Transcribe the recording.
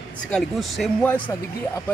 Sekaligus semua strategi apa.